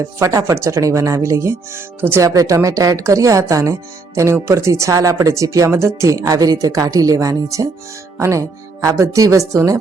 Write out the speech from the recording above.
ફટાફટ ચટણી બનાવી લઈએ. તો જે આપણે ટમેટા એડ કર્યા હતા ને, તેની ઉપરથી છાલ આપણે ચીપિયા મદદથી આવી રીતે કાઢી લેવાની છે અને આ બધી વસ્તુને.